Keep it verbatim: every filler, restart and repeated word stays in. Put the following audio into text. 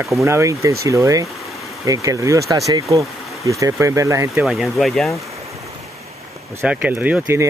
Comuna veinte en Siloé, en que el río está seco y ustedes pueden ver la gente bañando allá. O sea que el río tiene